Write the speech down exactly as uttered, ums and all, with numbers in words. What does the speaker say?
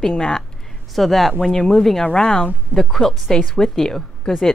Mat so that when you're moving around, the quilt stays with you, because it.